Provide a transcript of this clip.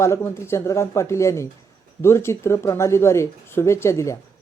पालकमंत्री चंद्रकांत पाटील यांनी दूरचित्र प्रणालीद्वारे शुभेच्छा दिल्या.